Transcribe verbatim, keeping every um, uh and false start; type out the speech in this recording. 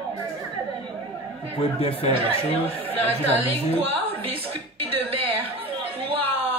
Vous pouvez bien faire la chose, vous Nathalie, quoi? Biscuit de mer. Wow.